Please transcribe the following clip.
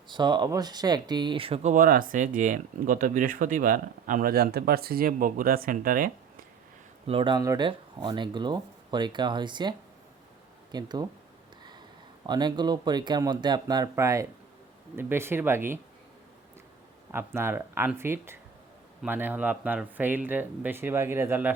So অবশেষে একটি সুখবর আছে যে গত বৃহস্পতিবার আমরা জানতে পারছি যে বগুড়া সেন্টারে লোড আনলোডের অনেকগুলো পরীক্ষা হয়েছে, কিন্তু অনেকগুলো পরীক্ষার মধ্যে আপনার প্রায় বেশিরভাগই আপনার আনফিট, মানে হলো আপনার ফেইল্ড, বেশিরভাগই রেজাল্ট।